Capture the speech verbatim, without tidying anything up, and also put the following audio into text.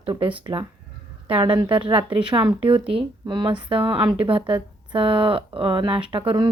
तो टेस्टला. त्यानंतर रात्रीची आमटी होती, मग मस्त आमटी भाताचा नाश्ता करून.